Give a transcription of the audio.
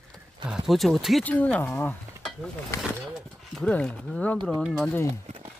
자, 도대체 어떻게 찍느냐. 그래, 그 사람들은 완전히.